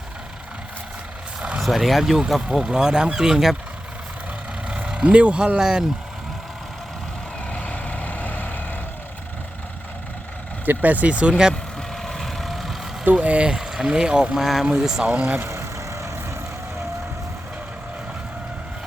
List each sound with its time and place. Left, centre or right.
1.4 s vehicle: right
1.6 s speech: centre
2.6 s speech: centre
4.9 s speech: right
7.4 s vehicle: left
10.7 s speech: right
12.0 s vehicle: centre
13.2 s speech: right
13.5 s boat: centre
13.8 s speech: right
14.3 s speech: centre
14.8 s speech: centre
15.0 s speech: right